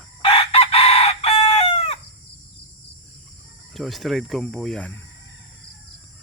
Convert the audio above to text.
So straight comb po yan.